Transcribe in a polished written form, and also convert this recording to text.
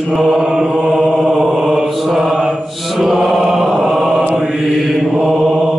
Oca slavimo.